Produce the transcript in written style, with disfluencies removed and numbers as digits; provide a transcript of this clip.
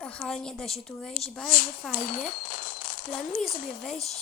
Aha, nie da się tu wejść, bardzo fajnie. Planuję sobie wejść.